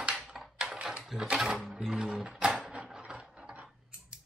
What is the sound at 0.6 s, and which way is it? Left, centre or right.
Typing, centre.